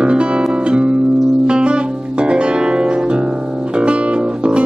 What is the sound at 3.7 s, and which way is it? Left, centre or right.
Guitar, right.